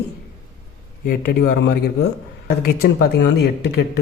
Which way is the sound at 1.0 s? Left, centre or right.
Left.